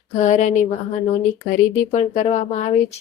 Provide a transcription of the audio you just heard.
ઘર અને વાહનોની ખરીદી પણ કરવામાં આવે છે.